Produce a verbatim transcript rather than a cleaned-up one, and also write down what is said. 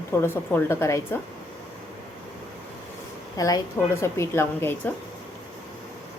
थोडंसं फोल्ड करायचं, ह्यालाही थोडंसं पीठ लावून घ्यायचं.